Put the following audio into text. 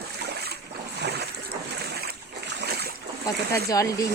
কতটা জল।